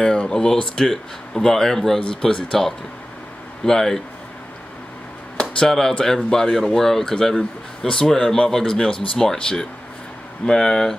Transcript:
A little skit about Ambrose's pussy talking. Like, shout out to everybody in the world, because I swear motherfuckers be on some smart shit. Man.